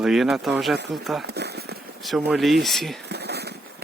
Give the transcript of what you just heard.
Малина теж тут, в цьому лісі.